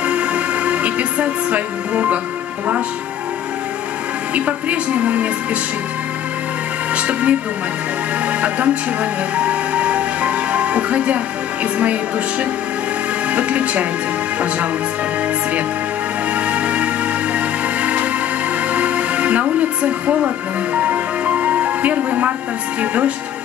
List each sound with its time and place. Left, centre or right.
0.0 s music: right
4.3 s a woman's voice: right
6.9 s a woman's voice: right
16.3 s music: right
19.6 s a woman's voice: right